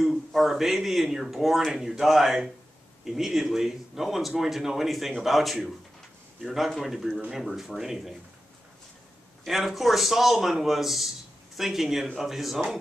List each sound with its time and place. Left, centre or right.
0.0 s speech: centre
9.4 s speech: centre